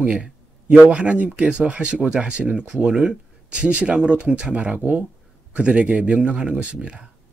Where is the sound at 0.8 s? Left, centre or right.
Right.